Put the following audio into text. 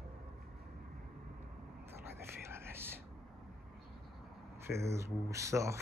I like the feel of this. Feels soft.